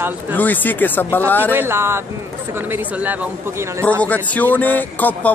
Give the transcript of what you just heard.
Lui sì che sa ballare. Infatti quella secondo me risolleva un pochino le Provocazione, Coppa.